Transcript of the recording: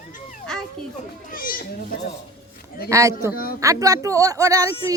এই তো আটু আটু ওরা আরেকটু।